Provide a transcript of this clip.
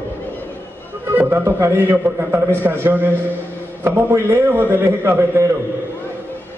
Por tanto cariño, por cantar mis canciones. Estamos muy lejos del eje cafetero.